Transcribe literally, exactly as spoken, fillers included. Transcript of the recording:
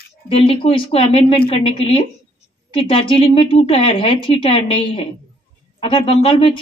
दिल्ली को इसको अमेंडमेंट करने के लिए कि दार्जिलिंग में टू टायर है, थ्री टायर नहीं है। अगर बंगाल में।